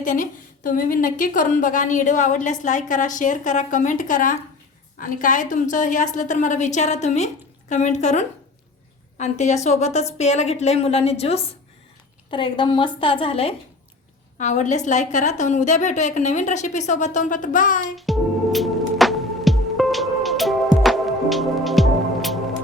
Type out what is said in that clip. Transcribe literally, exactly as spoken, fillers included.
त्याने तुम्ही बी नक्की करून बघा आणि व्हिडिओ आवडल्यास लाईक करा, शेअर करा, कमेंट करा. आणि काय तुमचं हे असलं तर मला विचारा तुम्ही कमेंट करून. आणि त्याच्यासोबतच प्यायला घेतलं आहे मुलांनी ज्यूस, तर एकदम मस्त झालं आहे. आवडल्यास लाईक करा. तर उद्या भेटू एक नवीन रेसिपीसोबत. तोपर्यंत बाय.